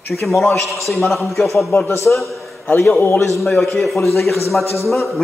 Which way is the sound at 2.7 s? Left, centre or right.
Left.